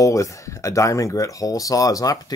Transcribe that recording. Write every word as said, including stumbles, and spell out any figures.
With a diamond grit hole saw is not particularly.